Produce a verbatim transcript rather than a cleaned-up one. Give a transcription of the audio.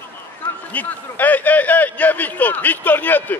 Ej, ej, ej, nie Wiktor, Wiktor, nie ty!